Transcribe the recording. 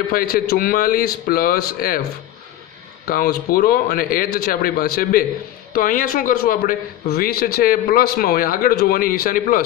FI છે 44 plus F, કૌંસ પૂરો, અને એચ છે આપણી પાસે 2. તો અહીંયા શું કરશું આપણે? 20 છે એ પ્લસમાં હોય, આગળ જોવાની નિશાની પ્લસ.